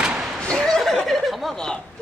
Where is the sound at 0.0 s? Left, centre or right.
Centre.